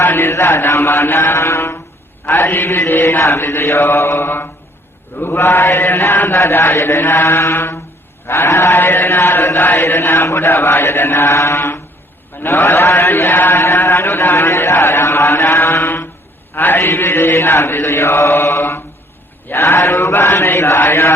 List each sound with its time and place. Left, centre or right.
0.0 s mantra: left
2.5 s chant: left
6.2 s mantra: left
6.8 s chant: left
11.3 s mantra: left
12.4 s chant: left
13.8 s a sound: left
16.6 s chant: left